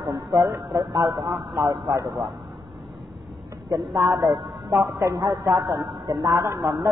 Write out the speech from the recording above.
7ត្រូវដើរទាំងអស់ដោយស្វ័យប្រវត្តិ។ ចិន្តាដែលដកចេញហើយ កើតចិន្តាហ្នឹងមកនៅ។